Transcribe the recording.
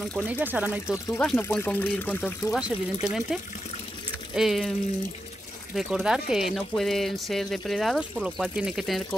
Con ellas, ahora no hay tortugas, no pueden convivir con tortugas, evidentemente. Recordar que no pueden ser depredados, por lo cual tiene que tener